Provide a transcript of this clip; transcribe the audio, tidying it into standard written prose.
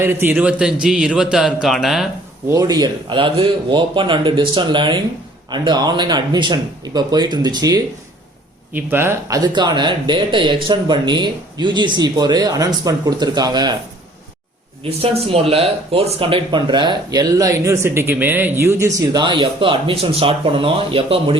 2025-26க்கான ODL, அதாவது open and distance learning and online admission இப்போ போயிட்டு இருந்துச்சு. இப்போ அதுக்கான டேட்டை எக்ஸ்டெண்ட் பண்ணி யூஜிசி இப்போ ஒரு அனௌன்ஸ்மெண்ட் கொடுத்துருக்காங்க. டிஸ்டன்ஸ் மோடில் கோர்ஸ் கண்டக்ட் பண்ணுற எல்லா யூனிவர்சிட்டிக்குமே யூஜிசி தான் எப்போ அட்மிஷன் ஸ்டார்ட் பண்ணணும், எப்போ.